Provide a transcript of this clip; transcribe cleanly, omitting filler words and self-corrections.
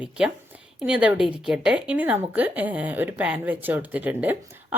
ഇനി അതവിടെ ഇരിക്കട്ടെ. ഇനി നമുക്ക് ഒരു പാൻ വെച്ച് കൊടുത്തിട്ടുണ്ട്.